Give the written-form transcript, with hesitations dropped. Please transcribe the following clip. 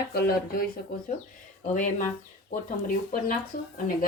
Colour જોઈ શકો છો. હવે એમાં કોથમરી ઉપર નાખશું અને.